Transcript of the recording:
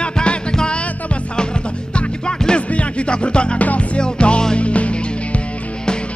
Это, но это мы крутой. Так и панк, лесбиянки, кто крутой, а кто силтой.